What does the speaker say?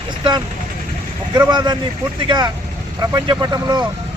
పాకిస్తాన్ ఉగ్రవాదాన్ని పూర్తిగా ప్రపంచ పటంలో